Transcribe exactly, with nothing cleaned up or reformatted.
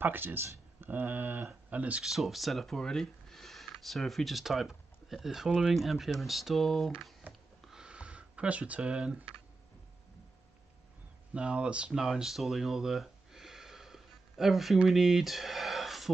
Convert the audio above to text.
Packages, uh, and it's sort of set up already. So if we just type the following: N P M install, press return. Now that's now installing all the everything we need.